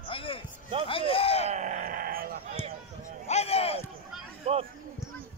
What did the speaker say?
Хайде! Хайде! Хайде! Стоп!